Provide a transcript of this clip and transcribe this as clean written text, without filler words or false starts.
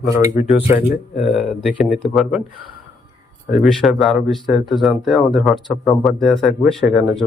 আপনারা ওই ভিডিও চাইলে দেখে নিতে পারবেন। এই বিষয়ে আরো বিস্তারিত জানতে আমাদের হোয়াটসঅ্যাপ নাম্বার দেওয়া থাকবে, সেখানে।